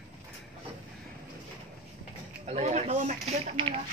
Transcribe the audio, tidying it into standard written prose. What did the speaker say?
Bawa mak, bawa mak. Dia tak marah.